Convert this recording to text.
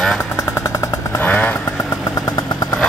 (no speech)